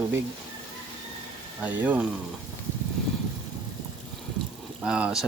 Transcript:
Tubig. Ayun. Sa